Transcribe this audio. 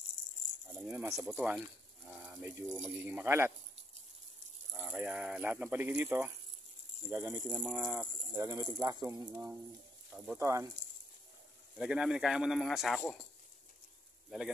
Alam niyo naman sa botohan, medyo magiging makalat. Kaya lahat ng paligid dito, gagamitin ng mga gagamitin classroom ng botohan, lalagyan namin kaya mo ng mga sako. Lalagyan.